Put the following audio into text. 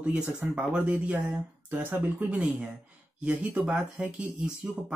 तो ये suction power दे दिया है, तो ऐसा बिल्कुल भी नहीं है। यही तो बात है कि ईसीयू को।